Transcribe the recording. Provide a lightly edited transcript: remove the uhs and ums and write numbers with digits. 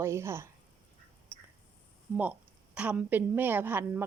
วยค่ะ เหมาะทำเป็นแม่พันธุ์